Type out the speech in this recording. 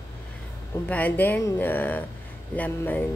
وبعدين لما.